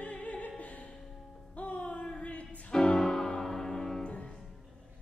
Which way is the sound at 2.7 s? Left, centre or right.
Centre.